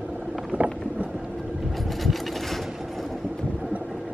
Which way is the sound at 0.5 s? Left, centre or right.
Right.